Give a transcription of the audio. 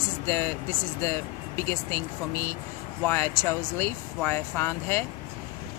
This is the biggest thing for me, why I chose Liv, why I found her.